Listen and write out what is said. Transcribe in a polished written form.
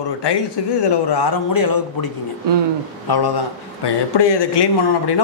ஒரு டைல்ஸுக்கு இதில் ஒரு அரை மூடி அளவுக்கு பிடிக்குங்க, அவ்வளோதான். இப்போ எப்படி இதை க்ளீன் பண்ணணும் அப்படின்னா.